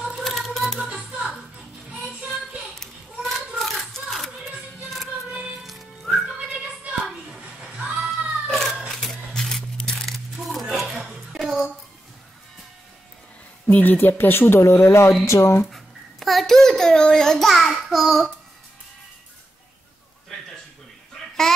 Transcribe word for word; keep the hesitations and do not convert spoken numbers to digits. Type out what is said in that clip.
Ho trovato un altro castoro. E c'è anche un altro castoro. E lo sentiamo come... come dei castori. Oh! Digli, ti è piaciuto l'orologio? Piaciuto l'orologio.